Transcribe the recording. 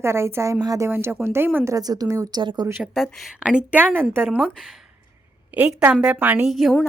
करायचा आहे. महादेवांच्या कोणत्याही मंत्राचा तुम्ही उच्चार करू शकतात. आणि त्यानंतर मग एक तांब्या पाणी घेऊन.